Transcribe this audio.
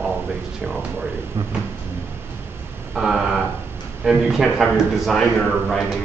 All the HTML for you. And you can't have your designer writing.